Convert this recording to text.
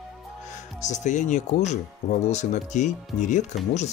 Состояние кожи, волос и ногтей нередко может